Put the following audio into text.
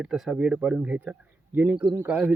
तसा वेड पाडून घ्यायचा, जेणेकरून काय होईल.